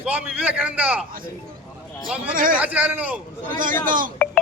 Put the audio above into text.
స్వామి వివేకానంద, స్వామి వివేకానంద ఆశయాలను కొనసాగిద్దాం.